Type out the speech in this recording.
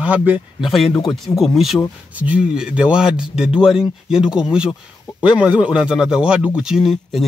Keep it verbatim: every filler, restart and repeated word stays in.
Habe inafaa iende huko huko mwisho, sijui the word, the doing iende huko mwisho. Wewe mwanzo unaanza na the word huku chini yenye.